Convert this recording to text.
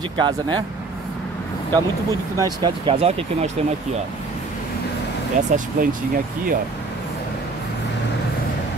De casa, né? Fica muito bonito na escada de casa. Olha o que que nós temos aqui, ó. Essas plantinhas aqui, ó.